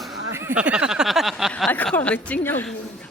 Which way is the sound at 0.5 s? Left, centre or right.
Centre.